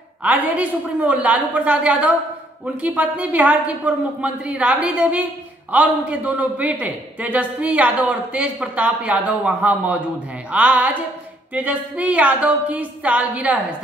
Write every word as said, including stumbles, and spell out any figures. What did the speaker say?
RJD supremo Lalu Prasad Yadav, उनकी पत्नी बिहार की पूर्व मुख्यमंत्री राबड़ी देवी और उनके दोनों बेटे तेजस्वी यादव और तेज प्रताप यादव वहां मौजूद हैं। आज तेजस्वी यादव की सालगिरह है।